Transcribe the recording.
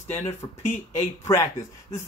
Standard for PA practice. This is